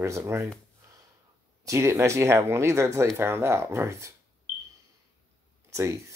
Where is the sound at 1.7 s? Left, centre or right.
Right.